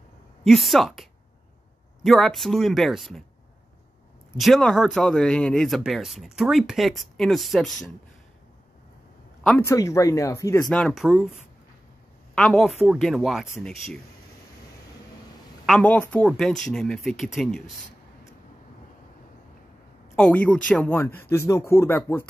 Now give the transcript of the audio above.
You suck. You're absolute embarrassment. Jalen Hurts, on the other hand, is embarrassment. 3 picks, interception. I'm going to tell you right now, if he does not improve, I'm all for getting Watson next year. I'm all for benching him if it continues. Oh, Eagle Chan 1, there's no quarterback worth